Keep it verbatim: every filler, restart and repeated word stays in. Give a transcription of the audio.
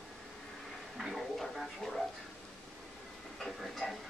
Behold our bachelorette. Give her ten.